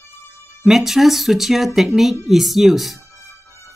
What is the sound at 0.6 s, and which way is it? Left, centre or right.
Speech, centre.